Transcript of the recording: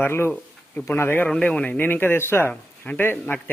బర్రెలు ఇప్పుడు నా దగ్గర రెండే ఉన్నాయి, నేను ఇంకా తెస్తా అంటే నాకు.